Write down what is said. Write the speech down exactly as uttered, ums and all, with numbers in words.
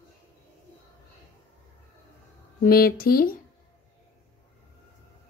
मेथी।